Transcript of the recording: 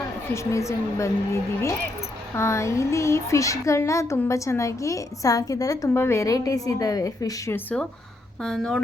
Fish museum ಬಂದಿದ್ದೀವಿ. ಇಲ್ಲಿ ಫಿಶ್ಗಳನ್ನ ತುಂಬ ಚೆನ್ನಾಗಿ ಸಾಕಿದ್ದಾರೆ. ತುಂಬ ವೆರೈಟೀಸ್ ಇದ್ದಾವೆ ಫಿಶಸ್ಸು. ನೋಡೋ.